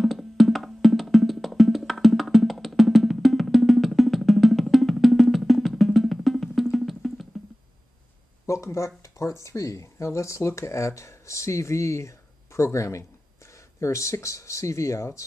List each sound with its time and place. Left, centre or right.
0.0 s music: centre
8.6 s speech: left